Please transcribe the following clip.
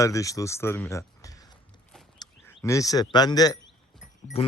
Kardeş dostlarım ya. Neyse ben de bunu.